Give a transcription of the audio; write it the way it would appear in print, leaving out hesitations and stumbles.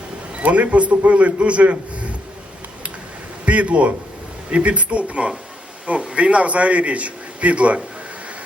Вони поступили дуже підло і підступно. Ну, війна взагалі річ підла.